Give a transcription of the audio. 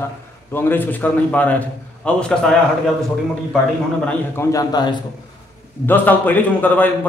तो अंग्रेज कुछ कर नहीं पा रहे थे। अब उसका साया हट गया तो छोटी मोटी पार्टी इन्होंने बनाई है, कौन जानता है इसको। 10 साल पहले जो मुकदमा।